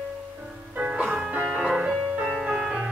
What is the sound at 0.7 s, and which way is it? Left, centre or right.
Music, centre.